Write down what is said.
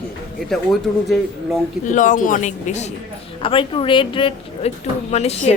এটা ওয়েট অনুযায়ী লং কিন্তু প্রচুর লং অনেক আছে। বেশি, আবার একটু রেড রেড একটু মানে।